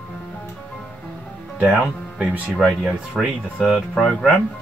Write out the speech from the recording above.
Down, BBC Radio 3, the third programme.